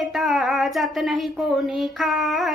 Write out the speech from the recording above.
जात नाही कोणी.